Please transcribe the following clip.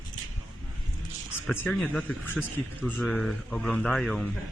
Specjalnie dla tych wszystkich, którzy oglądają